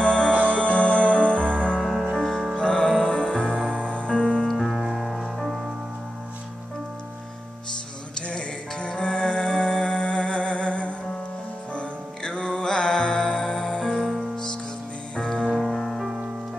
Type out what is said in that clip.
So take care what you ask of me.